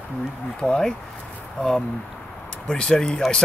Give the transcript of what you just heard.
reply. But he said I